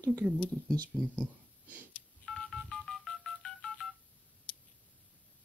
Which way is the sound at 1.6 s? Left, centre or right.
Right.